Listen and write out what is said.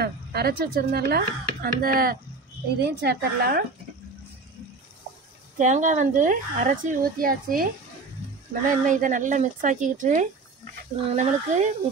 அரைச்சி வச்சுருந்தோம்ல அந்த இதையும் சேர்த்துடலாம். தேங்காய் வந்து அரைச்சி ஊற்றியாச்சு. நம்ம இன்னும் இதை நல்லா மிக்ஸ் ஆக்கிக்கிட்டு நம்மளுக்கு.